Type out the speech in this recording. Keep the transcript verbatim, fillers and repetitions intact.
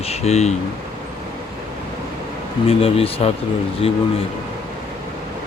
সেই মেধাবী ছাত্রের জীবনের।